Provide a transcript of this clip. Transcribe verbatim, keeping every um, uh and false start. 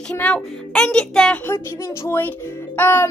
Him out. End it there. Hope you enjoyed. Um.